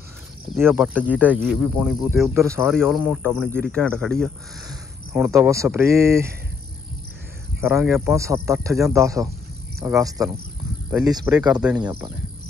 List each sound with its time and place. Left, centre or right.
0.6 s speech: centre
2.8 s speech: centre
4.6 s speech: centre
7.6 s speech: centre